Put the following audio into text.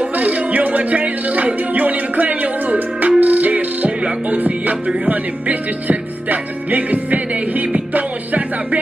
hood. You don't want change in the hood. You don't even claim your hood. Yeah, O Block OTF 300, bitches check the stats. Niggas said that he be throwing shots, I bet.